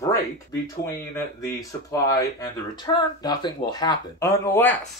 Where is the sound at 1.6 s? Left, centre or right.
Centre.